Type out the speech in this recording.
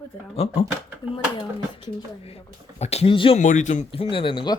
어? 어? 눈물의 여왕에서 김주원이라고. 아, 김지연 머리 좀 흉내 내는 거야?